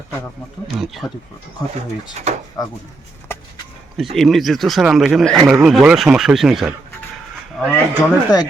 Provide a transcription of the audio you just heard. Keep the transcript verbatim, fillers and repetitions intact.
টাকার মতো ক্ষতি ক্ষতি হয়েছে আগুনে। এমনিতে তো স্যার আমরা এখানে আমরা কোনো জলের সমস্যা হয়েছে না স্যার? আর জলের তো।